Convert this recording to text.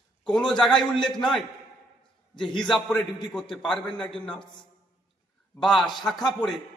কোনো জায়গায় উল্লেখ নাই যে হিজাব পরে ডিউটি করতে পারবেন না একজন নার্স, বা শাখা পরে।